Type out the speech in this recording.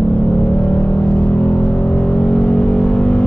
(no speech)